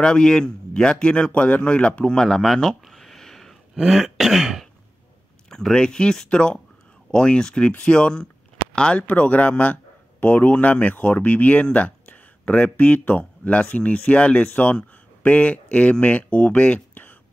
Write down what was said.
Ahora bien, ya tiene el cuaderno y la pluma a la mano. Registro o inscripción al programa Por una Mejor Vivienda. Repito, las iniciales son PMV.